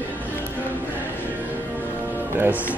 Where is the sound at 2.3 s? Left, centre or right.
Right.